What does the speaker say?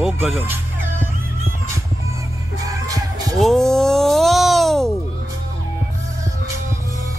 ओ गजब। ओ।